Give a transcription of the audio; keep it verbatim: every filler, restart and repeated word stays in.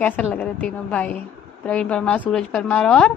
कैसे लग रहे तीनों भाई, प्रवीण परमार, सूरज परमार और।